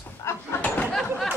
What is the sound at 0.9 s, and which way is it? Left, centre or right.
Speech, centre.